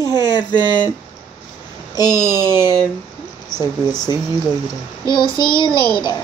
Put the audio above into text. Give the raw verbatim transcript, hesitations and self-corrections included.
Haven't. And say we'll see you later. We will see you later.